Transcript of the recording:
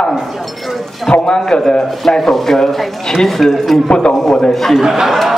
童安格的那首歌，其实你不懂我的心。